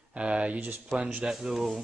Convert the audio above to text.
You just plunge that little